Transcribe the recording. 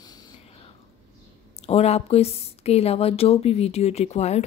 और आपको इसके अलावा जो भी वीडियो रिक्वायर्ड।